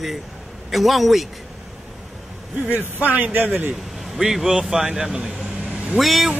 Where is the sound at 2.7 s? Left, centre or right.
Right.